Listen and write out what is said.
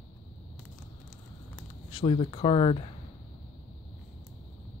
Actually, the card.